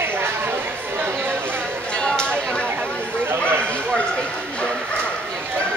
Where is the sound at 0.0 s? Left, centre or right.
Right.